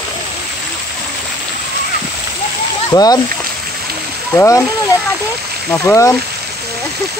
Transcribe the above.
Ban. Ban. Mas Ban.